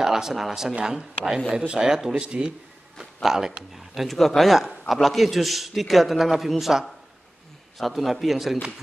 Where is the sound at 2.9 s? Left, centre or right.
Centre.